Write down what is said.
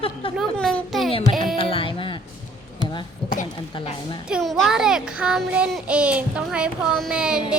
ลูกหนึ่งแตก นี่ไงมันอันตรายมาก เห็นปะมันอันตรายมาก ถึงว่าเด็กห้ามเล่นเองต้องให้พ่อแม่เล่น